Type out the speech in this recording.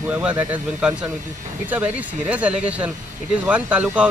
Whoever that has been concerned with this, it's a very serious allegation. It is one taluka.